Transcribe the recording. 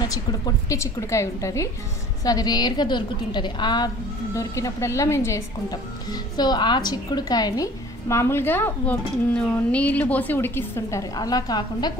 చిక్కుడు, పొట్టి చిక్కుడుకాయ ఉంటుంది. సో అది రేర్గా దొరుకుతుంటుంది. ఆ దొరికినప్పుడల్లా మేము చేసుకుంటాం. సో ఆ చిక్కుడుకాయని మామూలుగా నీళ్లు పోసి ఉడికిస్తుంటారు. అలా కాకుండా